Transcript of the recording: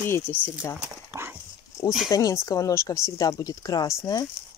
Цвете всегда. У сатанинского ножка всегда будет красная.